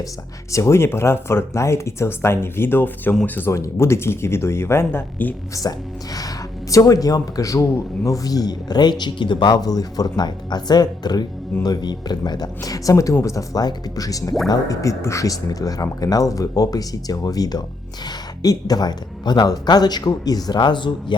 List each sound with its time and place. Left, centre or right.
0.5 s speech: left
3.5 s speech: left
5.6 s speech: left
20.6 s speech: left